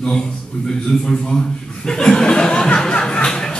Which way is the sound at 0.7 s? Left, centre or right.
Centre.